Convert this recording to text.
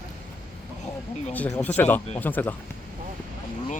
아, 방금 진짜 엄청 세다. 엄청 세다. 아, 물론.